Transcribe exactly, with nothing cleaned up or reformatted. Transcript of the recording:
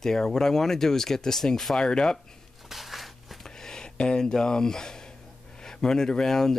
There. What I want to do is get this thing fired up and um, run it around.